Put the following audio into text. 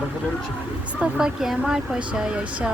Mustafa Kemal Paşa yaşa.